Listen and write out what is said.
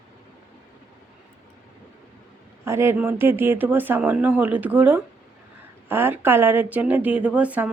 আর এর মধ্যে দিয়ে দেবো সামান্য হলুদ গুঁড়ো, আর কালারের জন্য দিয়ে দেবো।